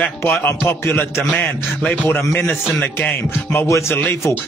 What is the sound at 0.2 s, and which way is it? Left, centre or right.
Speech, left.